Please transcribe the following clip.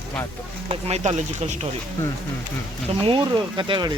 ಮಾತು. Like mythological story. ಹ್ಞೂ ಹ್ಞೂ ಹ್ಞೂ ಸೊ ಮೂರು ಕತೆಗಳಿದೆ.